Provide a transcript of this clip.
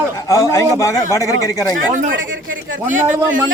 ಹಂಗ ಬಾಡಗರಿ ಕರಿಕಾರ ಹಂಗ.